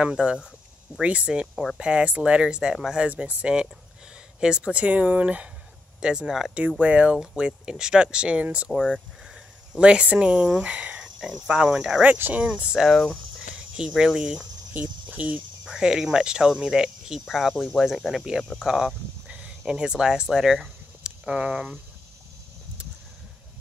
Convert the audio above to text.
The recent or past letters that my husband sent, his platoon does not do well with instructions or listening and following directions. So he pretty much told me that he probably wasn't going to be able to call in his last letter.